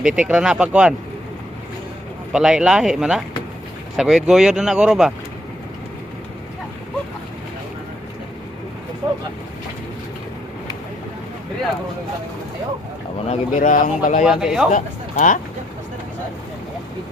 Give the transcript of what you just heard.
Bitik ra na pagkuan. Palahi-lahi man na. Sa guyod-guyod na guro ba? Amo na gibira ang balayan sa isda. Ha?